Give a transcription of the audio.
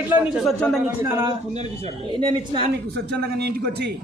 ఎట్లా నీకు స్వచ్ఛందంగా ఇచ్చినానా? నేను ఇచ్చినా నీకు స్వచ్ఛందంగా నీ ఇంటికి వచ్చి?